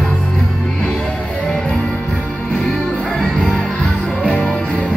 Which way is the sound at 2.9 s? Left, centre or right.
Centre.